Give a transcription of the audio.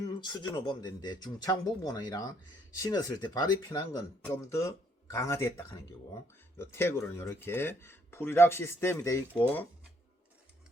수준으로 보면 되는데 중창 부분이랑 신었을 때 발이 편한 건 좀 더 강화됐다 하는 경우, 요 태그로는 이렇게 pre-lock 시스템이 돼 있고.